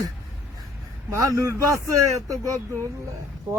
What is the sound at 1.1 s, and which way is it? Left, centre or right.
Speech, right.